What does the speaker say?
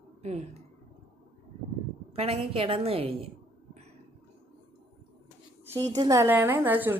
പിണങ്ങി കിടന്നു കഴിഞ്ഞ് ഷീറ്റും തലയണ.